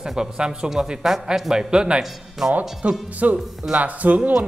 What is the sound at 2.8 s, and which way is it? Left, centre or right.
Speech, right.